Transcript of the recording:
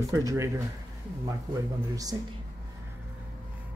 Refrigerator and microwave under the sink.